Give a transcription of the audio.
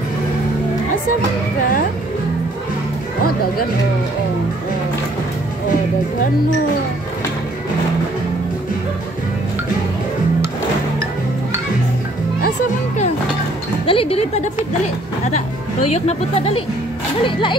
Asa man ka? Oh, dagan oh. Oh, daghan no. Asa man ka? Dali, dili ta dapit, dali. Ada, duyok na puta, dali. Dali, lain.